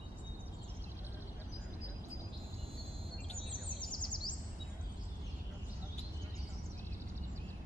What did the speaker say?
(no speech)